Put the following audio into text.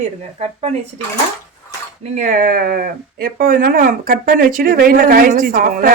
இருங்க. கட் பண்ணி வச்சிட்டிங்கன்னா நீங்கள் எப்போ வேணாலும் கட் பண்ணி வச்சுட்டு வெயிலில் காய வச்சுக்கோங்களேன்.